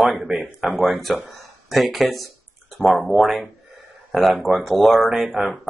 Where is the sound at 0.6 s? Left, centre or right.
Right.